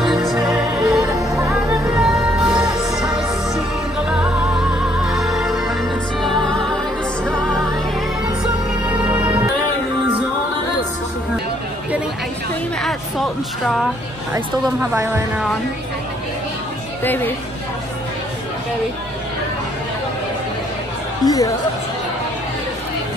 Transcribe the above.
Getting ice cream at Salt and Straw. I still don't have eyeliner on. Baby. Baby. Yeah.